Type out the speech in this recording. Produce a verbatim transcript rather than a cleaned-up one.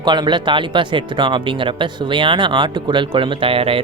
குழம்புல தாளிப்பாக சேர்த்துட்டோம் அப்படிங்கிறப்ப சுவையான ஆட்டுக்குடல் குழம்பு தயாராயிரும்.